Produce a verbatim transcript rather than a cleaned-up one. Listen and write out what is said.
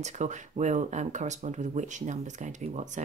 Will um, correspond with which number is going to be what. So.